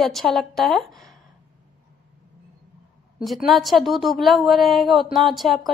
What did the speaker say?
अच्छा लगता है। जितना अच्छा दूध उबला हुआ रहेगा उतना अच्छा आपका।